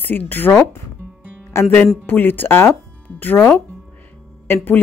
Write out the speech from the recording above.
See, drop and then pull it up, drop and pull.